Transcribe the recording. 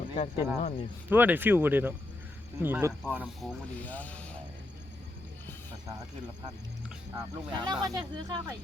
กางเต็นท์นอนนี่ว่าได้ feel กว่าเด้เนาะ นี่รถ พอน้ำโค้งมาดี ภาษาขึ้นละพันอาบลงไป ตอนแรกว่าจะซื้อข้าวไข่